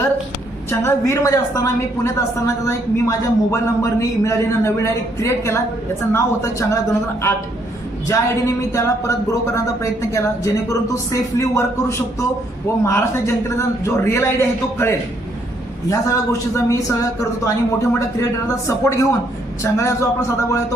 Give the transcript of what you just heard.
तर चंगळा वीरमध्ये असताना, मी पुण्यात असताना त्याचा एक मी माझ्या मोबाईल नंबरनी, ईमेल आयडीनं नवीन आयडी क्रिएट केला. त्याचं नाव होतं चंगळा 2008. ज्या आयडीने मी त्याला परत ग्रो करण्याचा प्रयत्न केला, जेणेकरून तो सेफली वर्क करू शकतो व महाराष्ट्र जनतेला जो रिअल आयडी आहे तो कळेल. ह्या सगळ्या गोष्टीचा मी सगळं करत होतो आणि मोठ्या मोठ्या क्रिएटरचा सपोर्ट घेऊन चंगळ्या जो आपला साधा आहे तो.